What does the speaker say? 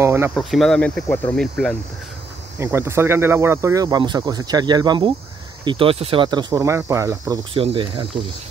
Con aproximadamente 4,000 plantas. En cuanto salgan del laboratorio vamos a cosechar ya el bambú y todo esto se va a transformar para la producción de anturios.